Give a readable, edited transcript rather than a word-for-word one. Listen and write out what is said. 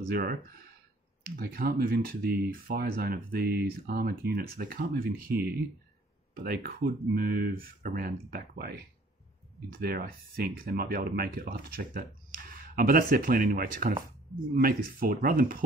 0. They can't move into the fire zone of these armored units, so they can't move in here, but they could move around the back way into there, I think. They might be able to make it. I'll have to check that. But that's their plan anyway, to kind of make this forward. Rather than